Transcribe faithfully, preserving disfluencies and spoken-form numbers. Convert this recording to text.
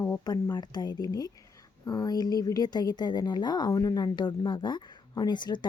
Open ಮಾಡ್ತಾ ಇದ್ದೀನಿ. ಇಲ್ಲಿ ವಿಡಿಯೋ ತೆಗಿತಾ ಇದ್ದಾನಲ್ಲ, ಅವನು ನನ್ನ ದೊಡ್ಡ ಮಗ, ಅವನ ಹೆಸರು.